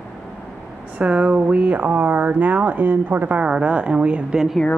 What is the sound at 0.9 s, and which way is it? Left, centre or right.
Speech, right.